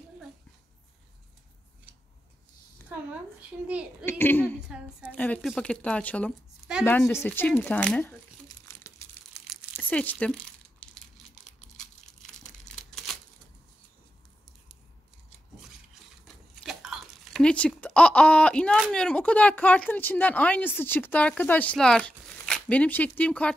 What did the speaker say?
Tamam. Şimdi yine bir tane sen seç. Evet, bir paket daha açalım. Ben de seçeyim bir tane. Bakayım. Seçtim. Ne çıktı? Aa, inanmıyorum. O kadar kartın içinden aynısı çıktı arkadaşlar. Benim çektiğim kart.